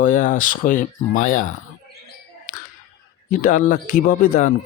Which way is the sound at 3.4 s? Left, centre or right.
Left.